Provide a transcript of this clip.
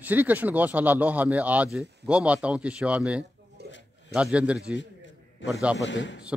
श्री कृष्ण गौशाला लोहा में आज गौ माताओं की सेवा में राजेंद्र जी प्रजापति।